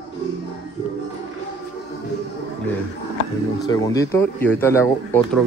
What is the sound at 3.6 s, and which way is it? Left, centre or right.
Speech, centre.